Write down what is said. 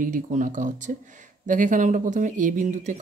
Degree কোণ আঁকা হচ্ছে। দেখো, এখানে আমরা প্রথমে এ বিন্দুতে।